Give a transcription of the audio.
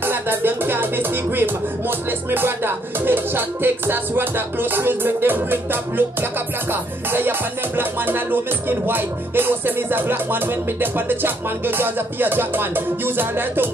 Ladder, them can't diss the grim. Much less me brother. Headshot Texas rather. Close range make them bring top look blacker blacker. They up on them black man alone me skin white. They know say me's a black man when me dep on the chat man. Girl just a peer jack man. Use all their tongue.